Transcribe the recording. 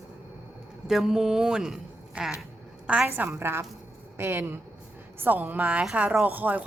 The Moon อ่ะ ใต้สำรับเป็น สองไม้ค่ะ รอคอย